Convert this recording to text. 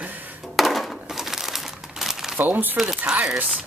Foams for the tires.